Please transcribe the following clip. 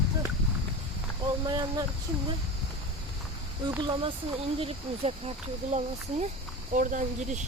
Olmayanlar için de uygulamasını indirip müze kart uygulamasını oradan giriş.